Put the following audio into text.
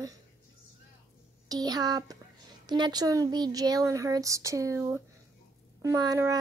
D-Hop. The next one would be Jalen Hurts to Amon-Ra.